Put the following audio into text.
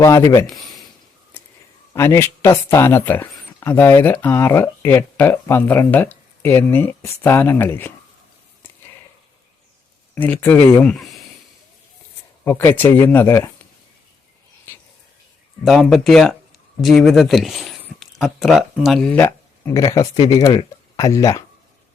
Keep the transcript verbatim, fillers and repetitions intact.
ഭാവാധിപൻ അനിഷ്ടസ്ഥാനത്ത്, അതായത് ആറ്, എട്ട്, പന്ത്രണ്ട് എന്നീ സ്ഥാനങ്ങളിൽ നിൽക്കുകയും ഒക്കെ ചെയ്യുന്നത് ദാമ്പത്യ ജീവിതത്തിൽ അത്ര നല്ല ഗ്രഹസ്ഥിതികൾ അല്ല.